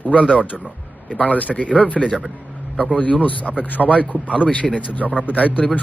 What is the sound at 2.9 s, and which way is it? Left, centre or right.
A man's voice, left.